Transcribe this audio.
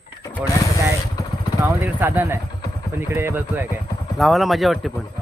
पोहण्याचं काय नॉर्मल तिकडे साधन आहे, पण इकडे भरपूर आहे काय. गावाला मजा वाटते पण.